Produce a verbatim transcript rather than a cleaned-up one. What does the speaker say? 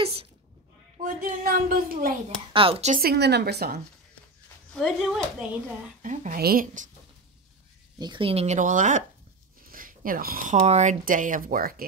We'll do numbers later. Oh, just sing the number song. We'll do it later. All right. You cleaning it all up? You had a hard day of working.